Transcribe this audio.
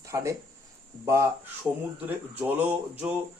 স্থানে বা সমুদ্রে জলজ।